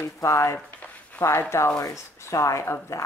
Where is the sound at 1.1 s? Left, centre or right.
Left.